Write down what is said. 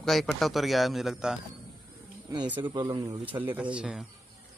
का एक पट्टा उतर गया है मुझे लगता है। नहीं, ऐसे कोई प्रॉब्लम नहीं होगी, छल्ले तो है। अच्छा।